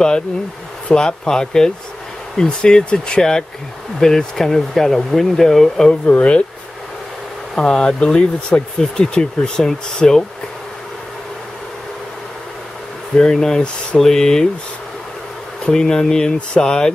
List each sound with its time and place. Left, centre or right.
0.8 s speech: centre
5.9 s speech: left
7.5 s speech: centre
13.1 s speech: centre
15.7 s speech: centre